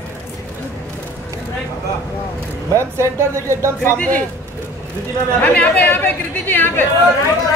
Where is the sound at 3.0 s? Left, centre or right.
Right.